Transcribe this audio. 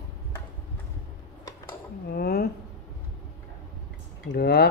Ừ. Được.